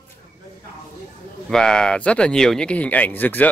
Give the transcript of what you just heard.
Và rất là nhiều những cái hình ảnh rực rỡ.